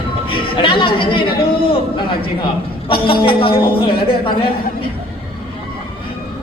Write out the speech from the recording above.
น่ารักยังไงนะลูก น่ารักจริงเหรอ ตอนนี้ผมเขินแล้วเนี่ยตอนเนี้ย